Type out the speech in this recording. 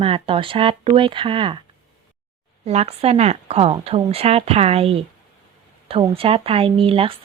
มาต่อชาติด้วยค่ะ ลักษณะของธงชาติไทย ธงชาติไทยมีลักษ